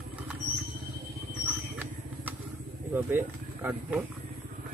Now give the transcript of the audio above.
এভাবে কাটবো।